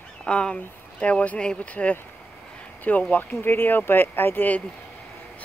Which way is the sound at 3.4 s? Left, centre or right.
Left.